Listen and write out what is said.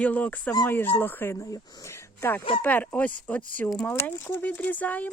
Гілок самої ж лохиною. Так, тепер ось оцю маленьку відрізаємо.